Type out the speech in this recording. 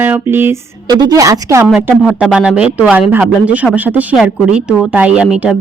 Please. এদিকে আজকে আম্মু একটা ভর্তা বানাবে, তো আমি ভাবলাম যে সবার সাথে শেয়ার করি, তো তাই আমি এটা।